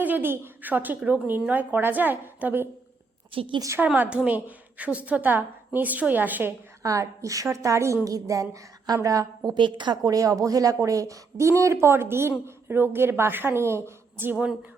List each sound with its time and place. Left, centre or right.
0.0 s a woman's voice: right
3.9 s a woman's voice: centre
6.8 s a woman's voice: right
9.7 s a woman's voice: right